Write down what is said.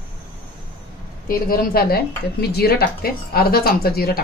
तेल गरम झालंय, त्यात मी जिरं टाकते, अर्धा चमचा जिरं टाकते.